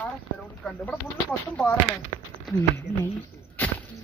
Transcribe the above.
കണ്ടു ഇവിടെ ഫുള്ള് മൊത്തം പാറാണ്.